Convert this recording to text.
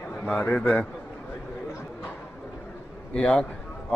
Na ryby. I jak?